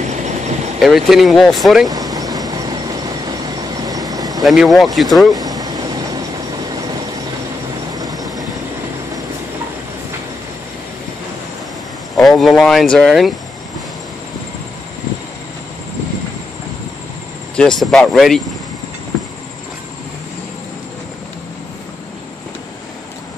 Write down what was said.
A retaining wall footing. Let me walk you through. All the lines are in. Just about ready.